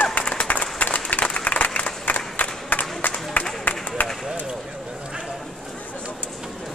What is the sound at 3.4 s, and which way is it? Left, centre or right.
Music, left.